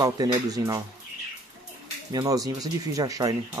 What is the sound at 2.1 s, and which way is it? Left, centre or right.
Speech, centre.